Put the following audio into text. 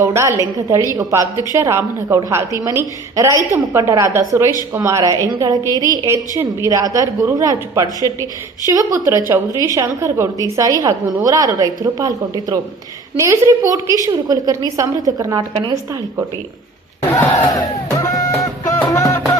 ಗೌಡ ಲಿಂಗದಳ್ಳಿ, ಉಪಾಧ್ಯಕ್ಷ ರಾಮನಗೌಡ ಹಾದಿಮನಿ, ರೈತ ಮುಖಂಡರಾದ ಸುರೇಶ್ ಕುಮಾರ ಎಂಗಳಗೇರಿ, ಎಚ್ಎನ್ ಬಿರಾದರ್, ಗುರುರಾಜ್ ಪಡ್ಶೆಟ್ಟಿ, ಶಿವಪುತ್ರ ಚೌಧರಿ, ಶಂಕರಗೌಡ ದೇಸಾಯಿ ಹಾಗೂ ನೂರಾರು ರೈತರು ಪಾಲ್ಗೊಂಡಿದ್ದರು. ನ್ಯೂಸ್ ರಿಪೋರ್ಟ್ ಕಿಶೋರ್ ಕುಲಕರ್ಣಿ, ಸಮೃದ್ಧ ಕರ್ನಾಟಕ ನ್ಯೂಸ್, ತಾಳಿಕೋಟೆ. ಕರ್ನಾಟಕ.